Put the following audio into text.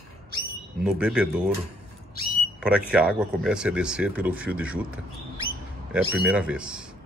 No bebedouro, para que a água comece a descer pelo fio de juta, é a primeira vez.